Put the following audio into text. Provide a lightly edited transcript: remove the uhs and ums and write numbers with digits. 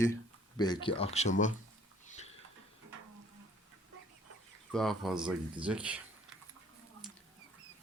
Belki akşama daha fazla gidecek.